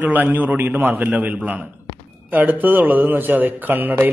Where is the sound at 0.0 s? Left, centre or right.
Right.